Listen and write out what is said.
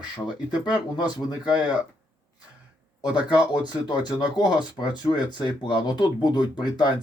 Маршала. І тепер у нас виникає отака от ситуація. На кого спрацює цей план? Отут будуть британці.